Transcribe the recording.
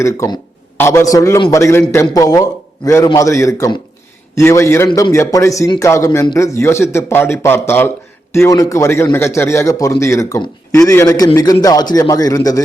இருக்கும். அவர் சொல்லும் வரிகளின் டெம்போவோ வேறு மாதிரி இருக்கும். இவை இரண்டும் எப்படி சிங்க் ஆகும் என்று யோசித்து பாடி பார்த்தால் டியூனுக்கு வரிகள் மிகச்சரியாக பொருந்தி இருக்கும். இது எனக்கு மிகுந்த ஆச்சரியமாக இருந்தது.